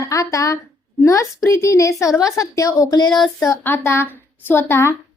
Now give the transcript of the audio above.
आता नर्स प्रीतीने सर्व सत्य ओकलेलं असतं. आता स्वतः.